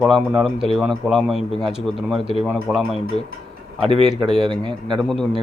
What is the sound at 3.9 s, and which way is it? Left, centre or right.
Speech, centre.